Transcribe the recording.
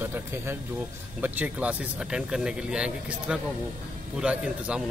रखे हैं, जो बच्चे क्लासेस अटेंड करने के लिए आएंगे, किस तरह का वो पूरा इंतजाम?